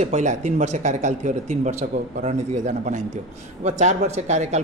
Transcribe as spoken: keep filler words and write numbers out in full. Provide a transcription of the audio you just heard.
पहिला तीन वर्ष कार्यकाल थियो र तीन वर्षको रणनीतिक योजना बनाइन्थ्यो। अब चार वर्ष कार्यकाल।